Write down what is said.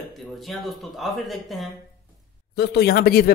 सकते हो। जी हाँ दोस्तों, तो आओ फिर देखते हैं। दोस्तों यहाँ पे जिस।